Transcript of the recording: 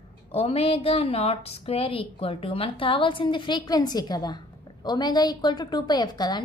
Omega naught square equal to, మనకు కావాల్సింది frequency కదా, omega equal to 2 pi f కదా.